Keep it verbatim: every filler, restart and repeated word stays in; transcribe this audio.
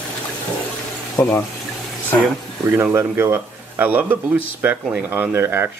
Hold on. See him? We're gonna let him go up. I love the blue speckling on their actual.